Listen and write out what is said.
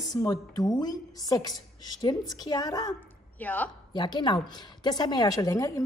Modul 6. Stimmt's, Chiara? Ja. Ja, genau. Das haben wir ja schon länger im